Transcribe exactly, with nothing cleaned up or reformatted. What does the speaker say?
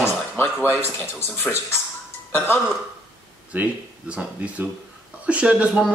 Like microwaves, kettles and fridges. An un- See? This one, these two. Oh shit, there's one more.